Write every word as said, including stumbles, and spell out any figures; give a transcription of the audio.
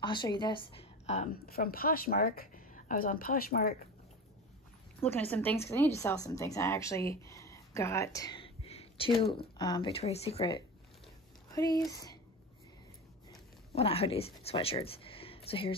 I'll show you this um, from Poshmark. I was on Poshmark looking at some things because I need to sell some things. I actually got two um, Victoria's Secret hoodies. Well, not hoodies, sweatshirts. So here's